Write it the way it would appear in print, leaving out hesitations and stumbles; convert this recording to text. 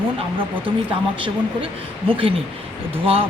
আমরা প্রথমেই তামাক সেবন করে মুখে নিই, তো ধোঁয়া।